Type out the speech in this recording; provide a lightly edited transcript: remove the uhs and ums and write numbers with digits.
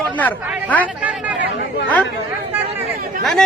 वाटणार? हा हा? नाही.